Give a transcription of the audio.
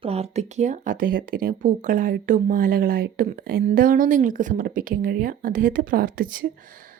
പ്രാർത്ഥിക്കുക. അദ്ദേഹത്തിന് പൂക്കളായിട്ടും മാലകളായിട്ടും എന്താണോ നിങ്ങൾക്ക് സമർപ്പിക്കാൻ കഴിയുക, അദ്ദേഹത്തെ പ്രാർത്ഥിച്ച്.